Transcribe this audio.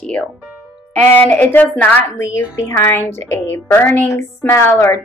Deal. And it does not leave behind a burning smell or